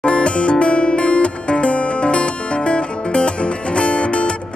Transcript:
(no speech)